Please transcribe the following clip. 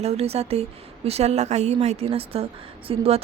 हलवली जाते. विशालला काहीही माहिती नसतं. सिंधू आता.